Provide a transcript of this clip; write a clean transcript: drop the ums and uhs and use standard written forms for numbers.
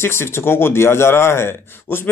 शिक्षकों को दिया जा रहा है, उसमें।